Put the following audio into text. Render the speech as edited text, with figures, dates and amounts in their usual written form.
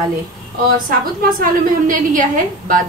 और साबुत मसालों में हमने लिया है।